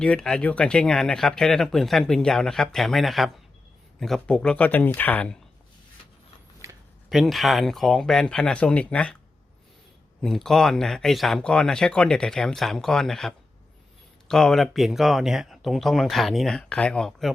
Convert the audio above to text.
ยืดอายุการใช้งานนะครับ ใช้ได้ทั้งปืนสั้นปืนยาวนะครับ แถมให้นะครับ หนึ่งกระปุกแล้วก็จะมีถ่าน เป็นถ่านของแบรนด์ Panasonic นะ หนึ่งก้อนนะไอ้สามก้อนนะใช้ก้อนเดียวแต่แถมสามก้อนนะครับ ก็เวลาเปลี่ยนก็เนี่ยฮะตรงท้องรังถ่านนี้นะคลายออกแล้ว